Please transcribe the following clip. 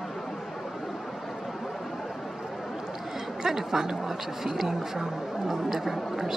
Kind of fun to watch a feeding from a little different perspective.